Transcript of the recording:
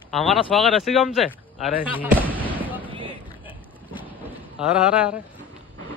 हमारा स्वागत ऐसे हमसे। अरे नहीं, अरे अरे अरे।